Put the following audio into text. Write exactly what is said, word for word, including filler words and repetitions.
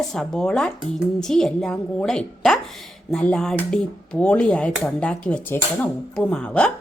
സബോള, ഇഞ്ചി എല്ലാം കൂടെ ഇട്ട് നല്ല അടിപൊളിയായിട്ടുണ്ടാക്കി വെച്ചേക്കുന്ന ഉപ്പുമാവ്.